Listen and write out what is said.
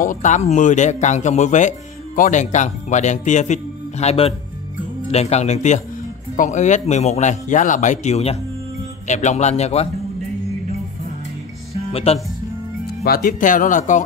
8, 10 để cần cho mỗi vế, có đèn cần và đèn tia phía hai bên, đèn cần đèn tia. Con ES11 này giá là 7 triệu nha, đẹp long lanh nha các bác, mới tinh. Và tiếp theo đó là con.